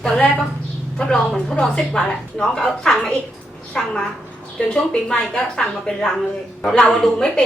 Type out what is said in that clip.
ตอนแรกก็ทดลองเหมือนทดลอง10 วันแหละน้องก็เอาสั่งมาอีกสั่งมา จนช่วงปีใหม่ก็สั่งมาเป็นลังเลย เราดูไม่เป็น